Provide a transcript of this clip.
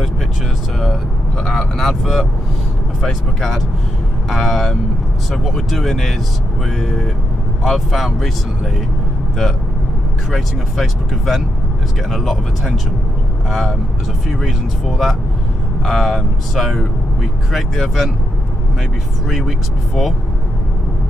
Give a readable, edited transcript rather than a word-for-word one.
Those pictures to put out an advert, a Facebook ad. So what we're doing is I've found recently that creating a Facebook event is getting a lot of attention. There's a few reasons for that. So we create the event maybe 3 weeks before.